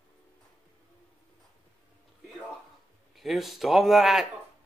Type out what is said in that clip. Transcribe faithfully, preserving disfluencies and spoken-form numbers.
Can you stop that?